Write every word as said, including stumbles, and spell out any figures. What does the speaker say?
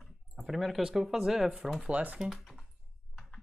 A primeira coisa que eu vou fazer é from Flask.